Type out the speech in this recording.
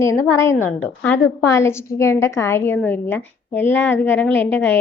എന്ന് പറയുന്നുണ്ട്. അതിപ്പോൾ ആലോചിക്കേണ്ട കാര്യമൊന്നുമില്ല, എല്ലാ അധികാരങ്ങളും എന്റെ കയ്യിൽ.